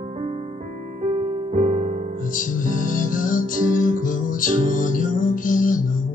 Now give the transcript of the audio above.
아침 해가 뜨고 저녁에.